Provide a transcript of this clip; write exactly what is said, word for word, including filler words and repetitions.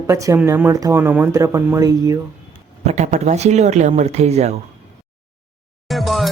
પછી અમને અમર થવાનો મંત્ર પણ મળી ગયો. ફટાફટ વાંચી લો એટલે અમર થઈ જાઓ.